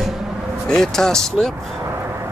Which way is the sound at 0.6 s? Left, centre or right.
Centre.